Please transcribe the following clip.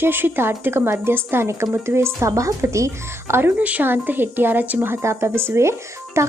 විශේෂිත ආර්ථික මධ්‍යස්ථාන එකමුතුවේ සභාපති අරුණ ශාන්ත හෙට්ටිආරච්චි මහතා පැවසුවේ.